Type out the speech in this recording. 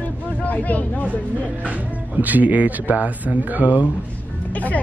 I don't know, they're knit. G.H. Bass & Co.